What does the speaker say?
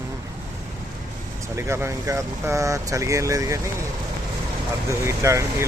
చలికాలం ఇంకా అంతా చలి ఏం లేదు కానీ అది ఇట్లా.